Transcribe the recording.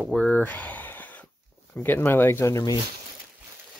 I'm getting my legs under me.